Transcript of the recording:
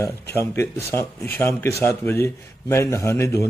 शाम के 7 बजे मैं नहाने धोने।